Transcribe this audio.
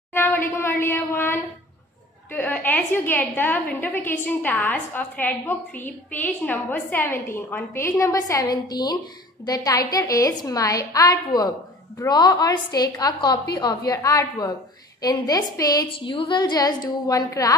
Assalamualaikum earlier one. As you get the winter vacation task of Threadbook 3, page number 17. On page number 17, the title is My Artwork. Draw or stick a copy of your artwork. In this page, you will just do one craft.